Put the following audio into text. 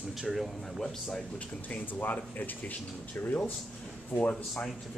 Material on my website, which contains a lot of educational materials for the scientific.